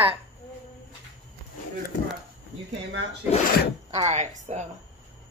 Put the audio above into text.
You came out, she came out. All right, so.